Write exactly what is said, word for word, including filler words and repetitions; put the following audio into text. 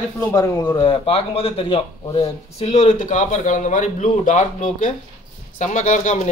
ஃபுல்லும் பாருங்க, உங்களுக்கு ஒரு பார்க்கும்போதே தெரியும், ஒரு silver with copper கலந்த மாதிரி ப்ளூ, டார்க் ப்ளூக்கு செம்ம கலர் காம்பினேஷன்.